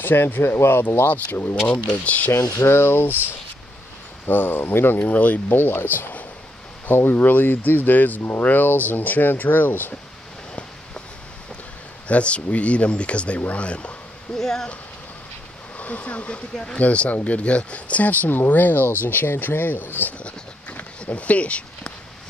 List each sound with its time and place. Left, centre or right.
0.0 s speech: left
1.1 s speech: left
1.7 s speech: left
2.3 s speech: left
4.3 s speech: left
4.9 s speech: left
5.6 s speech: left
8.2 s speech: left
8.5 s speech: left
12.1 s speech: left
14.3 s speech: centre
15.8 s speech: left
21.0 s speech: left